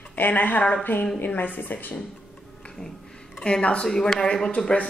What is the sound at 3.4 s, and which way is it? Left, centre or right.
Speech, left.